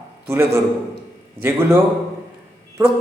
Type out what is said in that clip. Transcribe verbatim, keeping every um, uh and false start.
তুলে ধরব, যেগুলো।